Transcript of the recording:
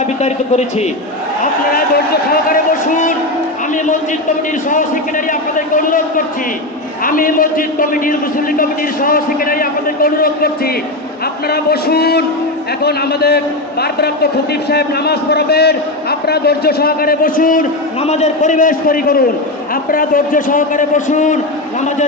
বিতাড়িত করেছি। আপনারা ধৈর্য সহকারে বসুন। আমি মসজিদ কমিটির সহ সেক্রেটারি আপনাদেরকে অনুরোধ করছি, আমি মসজিদ কমিটির মুসল্লি কমিটির সহ সেক্রেটারি আপনাদেরকে অনুরোধ করছি, আপনারা বসুন। এখন আমাদের ভারপ্রাপ্ত খতিব সাহেব নামাজ পড়াবেন, আপনারা ধৈর্য সহকারে বসুন, নামাজের পরিবেশ তৈরি করুন। আপনারা ধৈর্য সহকারে বসুন, নামাজের।